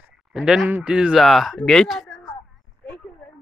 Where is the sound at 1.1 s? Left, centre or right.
Centre.